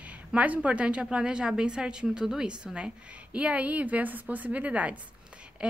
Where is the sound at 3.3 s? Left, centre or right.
Right.